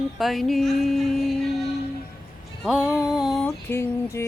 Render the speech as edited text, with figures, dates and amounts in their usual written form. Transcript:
Pai ni, O King.